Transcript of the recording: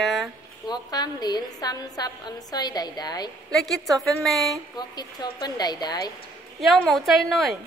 我今年35歲，弟弟。你結咗婚未？我結咗婚，弟弟。有冇仔女？